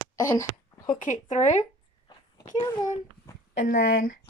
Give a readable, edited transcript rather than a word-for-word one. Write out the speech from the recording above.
and hook it through. Come on. And then